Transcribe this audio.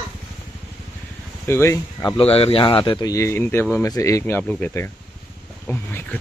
तो भाई आप लोग अगर यहाँ आते हैं तो ये इन टेबलों में से एक में आप लोग बैठेगा। Oh my God.